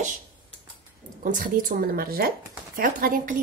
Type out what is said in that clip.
كنت خديته من مرجان. فعاود غادي نقلي.